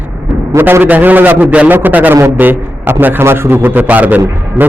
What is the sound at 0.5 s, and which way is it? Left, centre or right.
A man's voice, right.